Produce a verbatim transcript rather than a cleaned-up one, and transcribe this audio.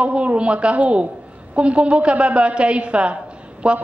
Uhuru mwaka huu kumkumbuka baba wa taifa kwa.